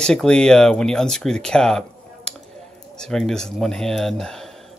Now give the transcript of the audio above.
Basically, when you unscrew the cap, see if I can do this with one hand.